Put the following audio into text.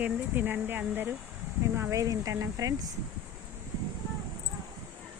తినండి అందరూ. మేము అవే తింటున్నాం ఫ్రెండ్స్.